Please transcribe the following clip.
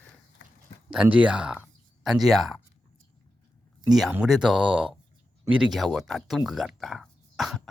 단지야, 단지야, 니 아무래도 미륵이하고 다툰 것 같다.